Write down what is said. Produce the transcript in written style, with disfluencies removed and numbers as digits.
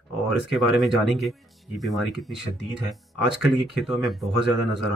और इसके बारे में जानेंगे ये बीमारी कितनी शदीद है। आजकल ये खेतों में बहुत ज़्यादा नज़र।